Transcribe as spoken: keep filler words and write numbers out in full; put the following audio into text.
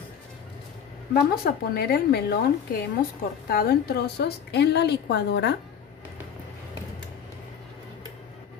Vamos a poner el melón que hemos cortado en trozos en la licuadora.